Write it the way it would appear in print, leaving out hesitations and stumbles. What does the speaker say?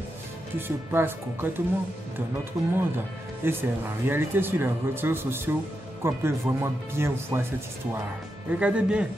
Qui se passe concrètement dans notre monde. Et c'est la réalité sur les réseaux sociaux qu'on peut vraiment bien voir cette histoire. Regardez bien.